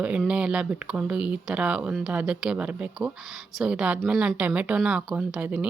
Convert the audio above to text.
ಎಣ್ಣೆ ಎಲ್ಲ ಬಿಟ್ಕೊಂಡು ಈ ಥರ ಒಂದು ಅದಕ್ಕೆ ಬರಬೇಕು. ಸೊ ಇದಾದಮೇಲೆ ನಾನು ಟೊಮೆಟೊನ ಹಾಕ್ಕೊತಾ ಇದ್ದೀನಿ.